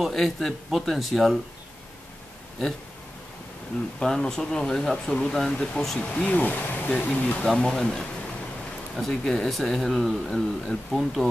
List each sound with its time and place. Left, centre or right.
0.0 s speech: centre
4.0 s speech: centre
5.9 s speech: centre
6.9 s speech: centre